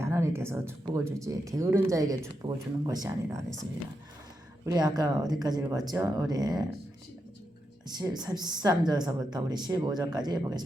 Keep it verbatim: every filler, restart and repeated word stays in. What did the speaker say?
하나님께서 축복을 주지 게으른 자에게 축복을 주는 것이 아니라 그랬습니다. 우리 아까 어디까지 읽었죠? 우리 십삼 절에서부터 우리 십오 절까지 보겠습니다.